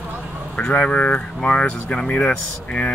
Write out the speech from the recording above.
Our driver, Mars, is going to meet us in